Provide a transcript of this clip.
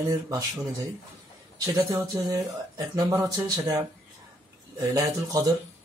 ভাষ্য অনুযায়ী সেটাতে হচ্ছে যে এক নম্বর হচ্ছে সেটা লাইলাতুল কদর।